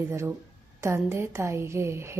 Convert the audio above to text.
ಹೇಳಿದರು. ತಂದೆ ತಾಯಿಗೆ.